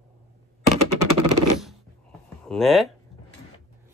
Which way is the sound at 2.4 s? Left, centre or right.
Centre.